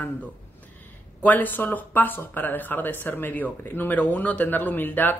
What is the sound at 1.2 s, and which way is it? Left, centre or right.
Speech, left.